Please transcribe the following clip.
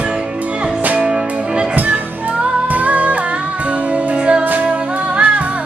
Darkness that surrounds us.